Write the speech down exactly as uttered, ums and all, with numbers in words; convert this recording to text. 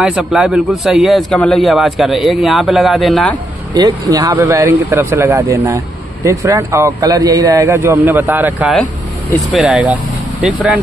Supply बिल्कुल सही है, इसका मतलब ये आवाज़ कर रहा है। एक यहाँ पे लगा देना है, एक यहाँ पे वायरिंग की तरफ से लगा देना है। ठीक फ्रेंड, और कलर यही रहेगा जो हमने बता रखा है, इस पे रहेगा। ठीक फ्रेंड।